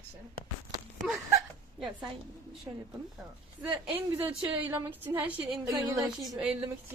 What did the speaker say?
Ya sen şöyle yapın. Tamam. Size en güzel şeyi ayırlamak için, her şeyi en güzel gelen şeyi ayırlamak için.